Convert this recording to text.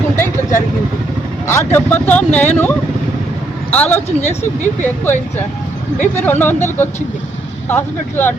ఉంటే ఇట్లా జరిగింది. ఆ దెబ్బతో నేను ఆలోచన చేసి బీపీ ఎక్కువైంది సార్. బీపీ 200కి వచ్చింది. హాస్పిటల్లో.